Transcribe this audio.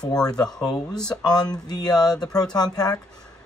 For the hose on the Proton Pack.